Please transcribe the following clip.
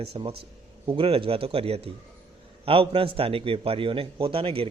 સમક્ષ ઉગ્ર રજૂઆતો કરી હતી. આ ઉપરાંત સ્થાનિક વેપારીઓને પોતાના ગેર